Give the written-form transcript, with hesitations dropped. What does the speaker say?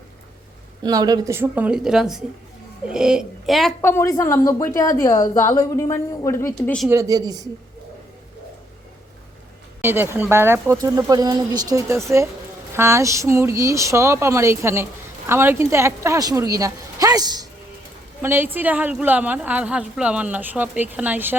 না, ওটার ভিতরে শুকনো মরিচ দিয়ে রাঁধছি। এক পা মরিচ আনলাম 90 টাকা দিয়া, জাল ওই মানে ওটার ভিতরে বেশি করে দিয়ে দিছি। এই দেখেন বাইরে প্রচণ্ড পরিমাণে বৃষ্টি হইতেছে। হাঁস মুরগি সব আমার এইখানে। আমার কিন্তু একটা হাঁস মুরগি না, হাঁস মানে এই চিড়া হাঁসগুলো আমার, আর হাঁসগুলো আমার না, সব এখানে আইসা।